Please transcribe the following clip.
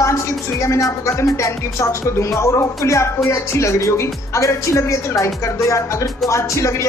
5 tips हुई है, मैंने आपको कहा था मैं 10 टिप्स आपको दूंगा और होपफुली आपको ये अच्छी लग रही होगी। अगर अच्छी लग रही है तो लाइक कर दो यार, अगर अच्छी लग रही है।